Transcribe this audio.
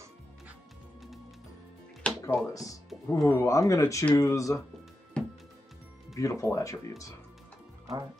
Call this. Ooh, I'm going to choose Beautiful Attribute. All right.